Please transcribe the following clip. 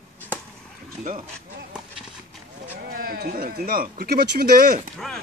잘 친다. 잘 친다, 잘 친다. 그렇게 맞추면 돼.